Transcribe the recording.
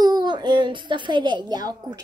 And stuff like that, y'all.